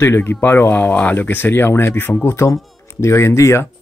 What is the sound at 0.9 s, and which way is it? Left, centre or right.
Speech, left.